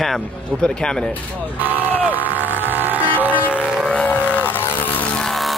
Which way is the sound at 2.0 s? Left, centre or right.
Right.